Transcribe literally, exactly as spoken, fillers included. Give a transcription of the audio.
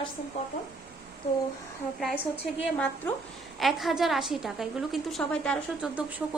Percent cotton. তো price হচ্ছে গিয়ে মাত্র এক হাজার আশি টাকা। এগুলো কিন্তু সবাই তেরোশো চোদ্দোশো।